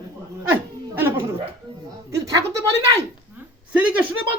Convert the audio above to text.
এনে প্রশ্ন করতো। কিন্তু ঠাকুর তো বলি নাই, শ্রীকৃষ্ণ।